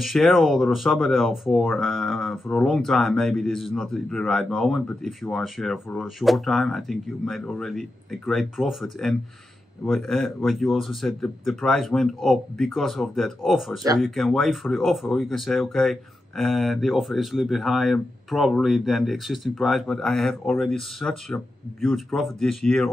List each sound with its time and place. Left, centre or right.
0.0 s speech: centre